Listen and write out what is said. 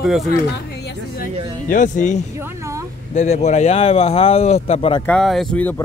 He subido. Yo sí. Yo no. Desde por allá he bajado hasta para acá, he subido por